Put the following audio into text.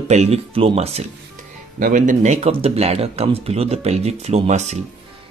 Pelvic floor muscle. Now when the neck of the bladder comes below the pelvic floor muscle,